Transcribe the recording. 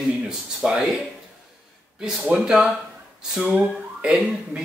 N-2 bis runter zu n-